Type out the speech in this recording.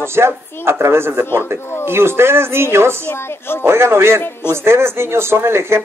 Social a través del deporte. Y ustedes niños, óiganlo bien, ustedes niños son el ejemplo.